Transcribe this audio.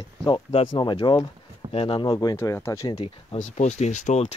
So that's not my job, and I'm not going to attach anything. I'm supposed to install